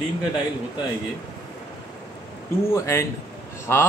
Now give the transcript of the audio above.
का डायल होता है ये 2.5।